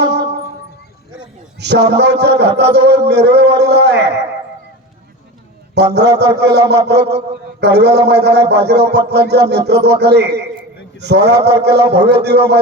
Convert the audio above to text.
शामगावच्या घाटाजवळ मेरवेवाडीला आहे. 15 तारखेला मात्र कडव्याला मैदान आहे बाजीराव पाटलांच्या नेतृत्वाखाली. 16 तारखेला भव्य दिव्य.